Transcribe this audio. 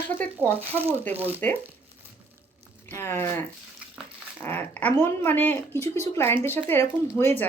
সাথে কথা বলতে বলতে এমন মানে কিছু কিছু ক্লায়েন্টদের সাথে এরকম হয়ে যায়।